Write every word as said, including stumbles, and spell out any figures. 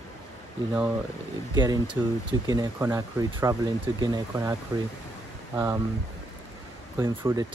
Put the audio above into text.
You know, getting to, to Guinea-Conakry, traveling to Guinea-Conakry, um, going through the